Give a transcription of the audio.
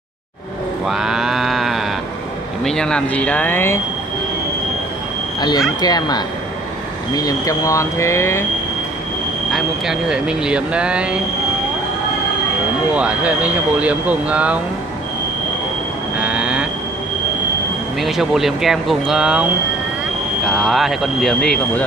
Wow, Huệ Minh đang làm gì đấy? À, liếm kem à? Huệ Minh liếm kem ngon thế. Ai mua kem cho Huệ Minh liếm đấy? Bố mua à? Thế Huệ Minh cho bố liếm cùng không? À, Minh có cho bố liếm kem cùng không? Có, thế con liếm đi, con bố.